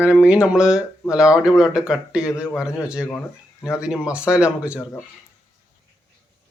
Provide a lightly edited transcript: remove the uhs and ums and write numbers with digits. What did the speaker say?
അങ്ങനെ മീൻ നമ്മൾ നല്ല അടിപൊളിയായിട്ട് കട്ട് ചെയ്ത് വരഞ്ഞു വെച്ചേക്കുവാണ്. ഇനി അതിനി മസാല നമുക്ക് ചേർക്കാം.